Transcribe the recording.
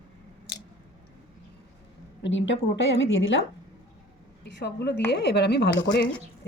ডিমটা পুরোটাই আমি দিয়ে দিলাম। এই সবগুলো দিয়ে এবার আমি ভালো করে।